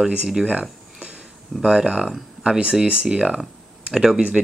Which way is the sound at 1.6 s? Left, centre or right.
Centre.